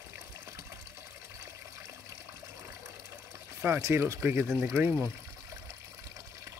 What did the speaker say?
In fact, he looks bigger than the green one.